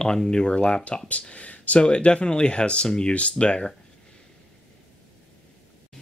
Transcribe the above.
On newer laptops. So it definitely has some use there.